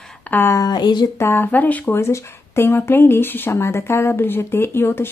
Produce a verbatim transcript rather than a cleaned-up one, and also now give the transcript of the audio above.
A editar várias coisas. Tem uma playlist chamada K W G T e outras.